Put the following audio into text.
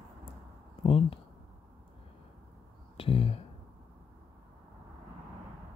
1, 2.